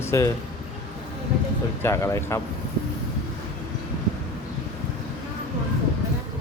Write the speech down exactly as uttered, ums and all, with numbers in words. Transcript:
เซอร์ บริจาคอะไรครับ